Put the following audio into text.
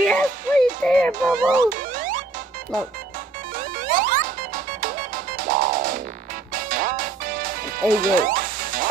Yes, right there, Bubbles. Look. AJ.